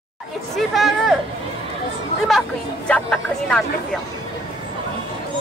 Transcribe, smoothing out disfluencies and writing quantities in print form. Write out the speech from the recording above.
一番うまくいっちゃった国なんですよ。